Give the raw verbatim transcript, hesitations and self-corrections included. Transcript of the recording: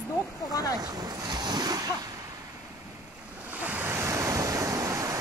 Вдох, поворачиваюсь.